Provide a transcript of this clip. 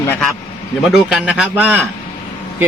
นะครับ เดี๋ยวมาดูกันนะครับว่า